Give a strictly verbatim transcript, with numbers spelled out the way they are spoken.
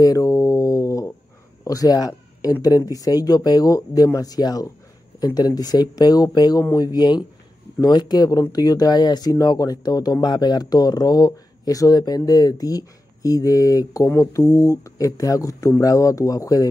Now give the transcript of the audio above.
Pero, o sea, en treinta y seis yo pego demasiado. En treinta y seis pego, pego muy bien. No es que de pronto yo te vaya a decir, no, con este botón vas a pegar todo rojo. Eso depende de ti y de cómo tú estés acostumbrado a tu auge de